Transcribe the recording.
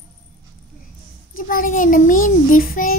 இங்க பாருங்க, இந்த மீன் டிஃப்ரெண்ட்.